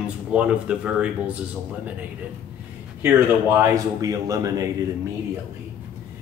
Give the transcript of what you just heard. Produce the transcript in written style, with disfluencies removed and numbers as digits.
One of the variables is eliminated. Here the y's will be eliminated immediately.